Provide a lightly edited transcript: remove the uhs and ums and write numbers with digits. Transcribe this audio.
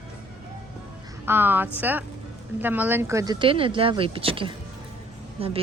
А, це для маленької дитини, для випічки. Набір.